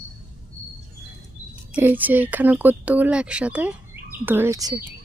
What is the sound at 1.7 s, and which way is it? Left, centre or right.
Speech, centre.